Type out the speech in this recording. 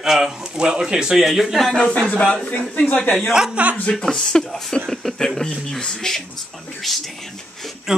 Well, okay, so yeah, you might know things about things like that, you know, musical stuff that we musicians understand.